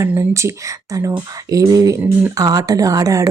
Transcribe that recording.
నుంచి తను ఏవేవి ఆటలు ఆడాడు.